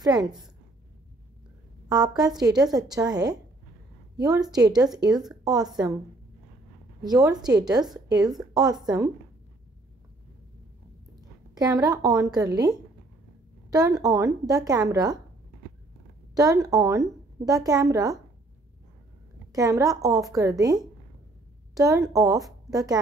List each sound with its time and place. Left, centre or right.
0.0 s a woman's voice: centre
1.9 s a woman's voice: centre
4.8 s a woman's voice: centre
7.0 s a woman's voice: centre
11.5 s a woman's voice: centre
16.3 s a woman's voice: centre
19.5 s a woman's voice: centre